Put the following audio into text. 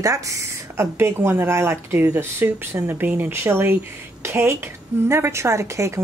That's a big one that I like to do, the soups and the bean and chili. Cake, never tried a cake.